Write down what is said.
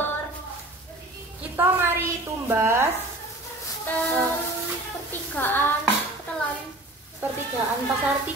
Kita mari tumbas Ten pertigaan Ketelon. Pertigaan Pasar.